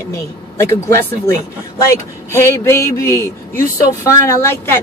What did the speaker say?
At me, like aggressively. Like, hey baby, you so fine. I like that.